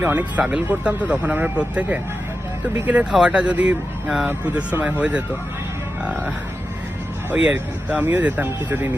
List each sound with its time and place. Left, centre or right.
0.0 s speech: right
3.1 s speech: centre
3.5 s speech: right
7.3 s speech: right